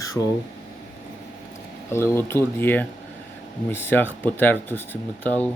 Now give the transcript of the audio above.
Шов. Але отут є в місцях потертості металу.